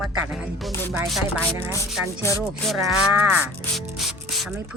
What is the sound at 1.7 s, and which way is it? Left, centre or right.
Speech, centre.